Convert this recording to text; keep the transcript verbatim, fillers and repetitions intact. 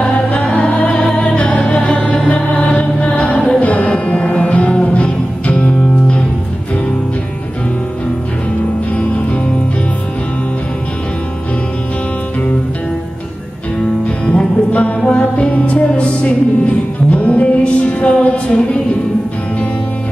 Back with my wife in Tennessee, one day she called to me.